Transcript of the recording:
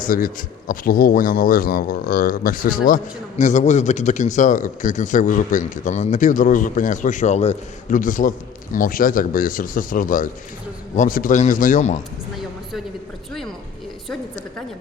Від обслуговування належного мешканців села не завозять до кінця кінцевої зупинки. Там на півдороги зупиняють тощо, але люди села мовчать, якби, і серце страждають. Вам це питання не знайомо? Знайомо. Сьогодні відпрацюємо. І сьогодні це питання.